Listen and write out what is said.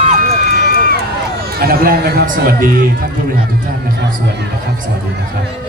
อันดับแรกนะครับ สวัสดีท่านผู้บริหารทุกท่านนะครับ สวัสดีนะครับ สวัสดีนะครับ